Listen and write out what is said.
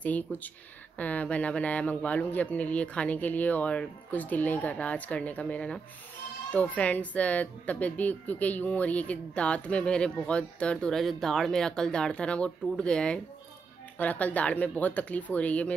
से ही कुछ बना बनाया मंगवा लूँगी अपने लिए खाने के लिए, और कुछ दिल नहीं कर रहा आज करने का मेरा ना। तो फ्रेंड्स तबीयत भी क्योंकि यूँ हो रही है कि दांत में मेरे बहुत दर्द हो रहा है, जो दाढ़ मेरा अकल दाढ़ था ना वो टूट गया है और अकल दाढ़ में बहुत तकलीफ़ हो रही है। मैं।